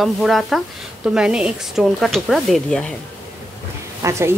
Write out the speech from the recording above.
कम हो रहा था तो मैंने एक स्टोन का टुकड़ा दे दिया है। अच्छा।